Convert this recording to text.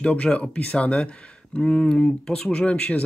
Dobrze opisane. Posłużyłem się